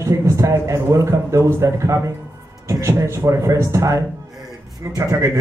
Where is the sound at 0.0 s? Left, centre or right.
Right.